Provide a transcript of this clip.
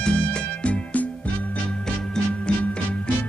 (no speech)